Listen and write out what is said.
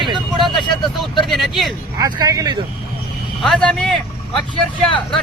इथून पुढे तशाच तसं उत्तर देण्यात येईल. आज काय केलं इथं? आज आम्ही अक्षरशः.